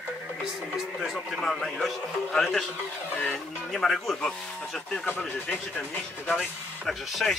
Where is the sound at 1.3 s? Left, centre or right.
Centre.